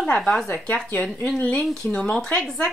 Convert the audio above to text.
La base de carte, il y a une ligne qui nous montre exactement